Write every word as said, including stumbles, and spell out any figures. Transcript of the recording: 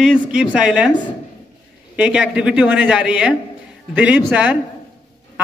Please keep silence. एक activity होने जा रही है। दिलीप सर।